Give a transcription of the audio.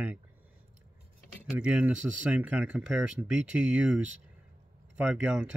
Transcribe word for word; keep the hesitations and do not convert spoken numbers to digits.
And again, this is the same kind of comparison. B T Us, five gallon tank.